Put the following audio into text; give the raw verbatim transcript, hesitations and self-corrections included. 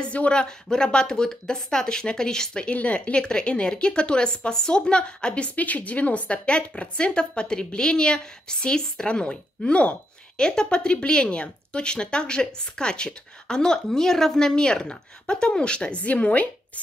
Озера вырабатывают достаточное количество электроэнергии, которая способна обеспечить девяносто пять процентов потребления всей страной. Но это потребление точно так же скачет, оно неравномерно, потому что зимой